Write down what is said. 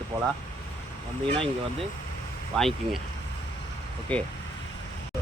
போகலாம். வந்தீங்கன்னா இங்கே வந்து வாங்கிக்கிங்க. ஓகே.